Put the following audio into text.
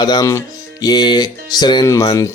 ये शृण्वन्ति।